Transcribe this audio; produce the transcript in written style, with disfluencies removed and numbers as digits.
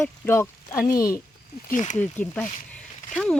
ดอกอันนี้กิ้งกือกินไป ทั้ง